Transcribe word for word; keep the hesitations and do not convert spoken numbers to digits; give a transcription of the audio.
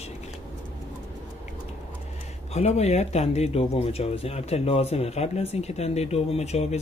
شکل. حالا باید دنده دوم جا بزنیم. البته لازمه قبل از اینکه دنده دوم جا.